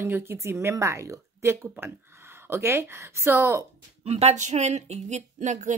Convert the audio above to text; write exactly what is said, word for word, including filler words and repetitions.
Yo ki di menm bagay yo, de koupon. Ok? So, m pat jwenn uit nan grenn.